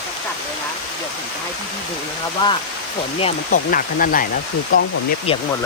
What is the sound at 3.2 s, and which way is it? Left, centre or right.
Speech, left.